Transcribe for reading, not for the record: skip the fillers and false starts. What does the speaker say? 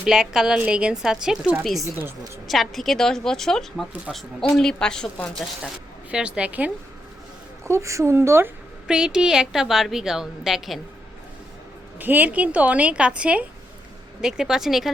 Black colour leggings আছে, 2 piece. 4 থেকে 10 বছর। 4 থেকে 10 বছর। মাত্র 550। অনলি 550 টাকা। ফার্স্ট দেখেন, খুব সুন্দর প্রিটি একটা বারবি গাউন। দেখেন, ঘের কিন্তু অনেক আছে, দেখতে পাচ্ছেন এখানে।